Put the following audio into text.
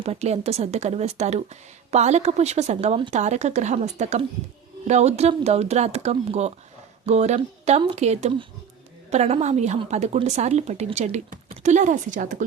పట్ల ఎంతో శ్రద్ధ కనువస్తారు. పాలక పుష్ప సంగమం, తారక గ్రహ మస్తకం, రౌద్రం దౌద్రాతకం ఘోరం తం కేతుం ప్రణమామ్యహం 11 సార్లు పఠించండి. తులారాశి జాతకులు.